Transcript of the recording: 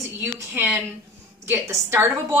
You can get the start of a boil.